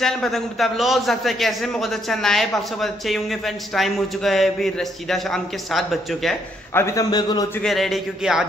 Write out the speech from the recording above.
Channel पतंग Gupta vlogs. आपसे कैसे हैं? बहुत अच्छा नायब, आप सब अच्छे ही होंगे फ्रेंड्स। टाइम हो चुका है अभी सीधा शाम के 7 बज चुके हैं। अभी तो हम बिल्कुल हो चुके हैं रेडी, क्योंकि आज।